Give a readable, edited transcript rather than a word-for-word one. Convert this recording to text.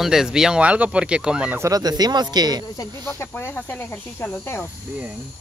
Un desvío o algo, porque como nosotros decimos que... ¿Sentís vos que puedes hacer el ejercicio a los dedos? Bien.